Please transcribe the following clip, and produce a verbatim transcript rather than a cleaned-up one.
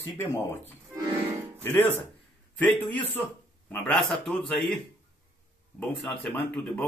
Si bemol aqui. Beleza? Feito isso, um abraço a todos aí. Bom final de semana, tudo de bom.